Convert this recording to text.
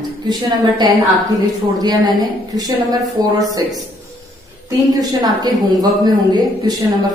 Question number 10 आपके लिए छोड़ दिया मैंने। क्वेश्चन नंबर 4 और 6, 3 क्वेश्चन आपके होमवर्क में होंगे। Question number